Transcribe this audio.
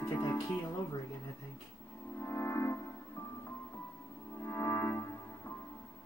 Get that key all over again, I think.